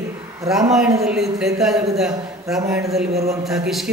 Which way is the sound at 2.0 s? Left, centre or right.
Centre.